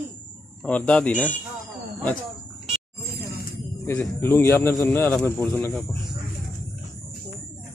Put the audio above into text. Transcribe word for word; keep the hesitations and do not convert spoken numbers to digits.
আমার দাদি না? আচ্ছা, এই যে লুঙ্গি আপনার জন্য আর আপনার বোর জন্য কাপড়।